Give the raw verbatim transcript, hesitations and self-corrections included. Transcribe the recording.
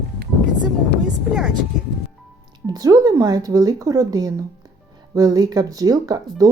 Від зимової сплячки. Бджоли мають велику родину. Велика бджілка з.